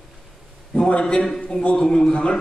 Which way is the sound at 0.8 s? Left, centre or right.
Left.